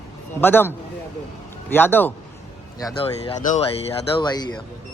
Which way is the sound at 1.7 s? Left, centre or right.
Centre.